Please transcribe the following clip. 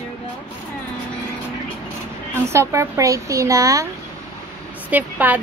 You're welcome. Ang super pretty ng stepfather.